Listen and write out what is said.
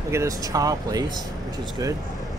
Look at this cha place, which is good.